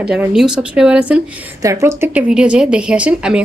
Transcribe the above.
যারা new subscriber আছেন তারা প্রত্যেকটা ভিডিও যেয়ে দেখে আসেন। আমি।